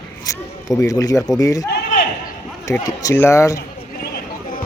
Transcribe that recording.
Prabir, goalkeeper Prabir থেকে চিল্লার।